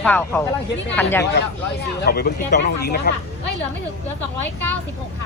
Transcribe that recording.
ฝ้าวเขาคันอยาก เข้าไปเบิ่งTikTok น้องอิงนะครับ เอ้ยเหลือไม่ถึงเหลือ296ค่ะ